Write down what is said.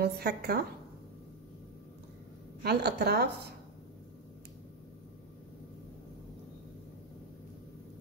هكا على الأطراف.